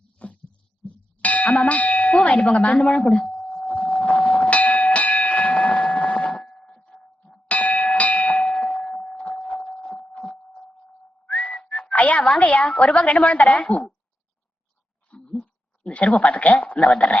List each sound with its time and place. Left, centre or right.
0.2 s heart sounds: left
1.2 s speech: left
3.7 s a sound: left
6.3 s a sound: centre
6.8 s bell: left
8.6 s a sound: left
11.3 s whistling: left
11.7 s a woman's voice: left
15.3 s a woman's voice: left